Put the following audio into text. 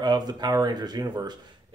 Of the Power Rangers universe.